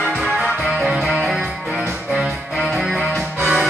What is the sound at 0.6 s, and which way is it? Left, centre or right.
Music, centre.